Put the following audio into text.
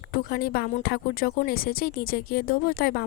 একটুখানি বামুন ঠাকুর যখন এসেছে নিচে গিয়ে দেবো, তাই।